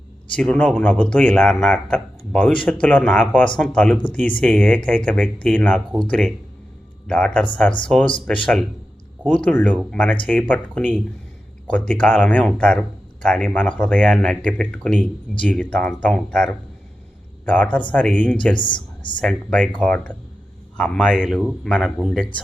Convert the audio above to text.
చిరునవ్వు నవ్వుతూ ఇలా అన్నట్ట, భవిష్యత్తులో నా కోసం తలుపు తీసే ఏకైక వ్యక్తి నా కూతురే. Daughters are so special. కూతుళ్ళు మన చేయి పట్టుకుని కొద్ది కాలమే ఉంటారు, కానీ మన హృదయాన్ని అట్టి పెట్టుకుని జీవితాంతం ఉంటారు. Daughters are angels sent by God. అమ్మాయిలు మన గుండె.